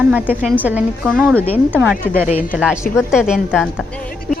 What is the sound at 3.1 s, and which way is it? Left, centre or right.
Speech, centre.